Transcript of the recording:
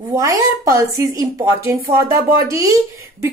Why are pulses important for the body?